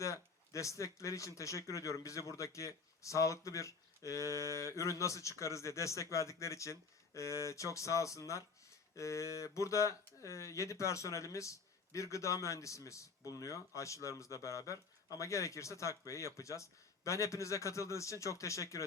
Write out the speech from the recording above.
De destekleri için teşekkür ediyorum. Bizi buradaki sağlıklı bir ürün nasıl çıkarız diye destek verdikleri için çok sağ olsunlar. Burada 7 personelimiz, bir gıda mühendisimiz bulunuyor aşçılarımızla beraber. Ama gerekirse takviye yapacağız. Ben hepinize katıldığınız için çok teşekkür ederim.